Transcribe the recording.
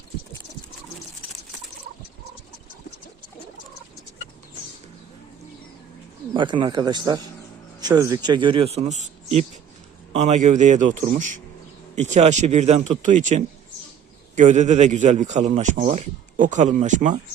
Bakın arkadaşlar, çözdükçe görüyorsunuz ip ana gövdeye de oturmuş. İki aşı birden tuttuğu için gövdede de güzel bir kalınlaşma var. O kalınlaşma